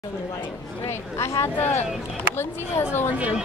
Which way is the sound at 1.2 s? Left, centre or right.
Left.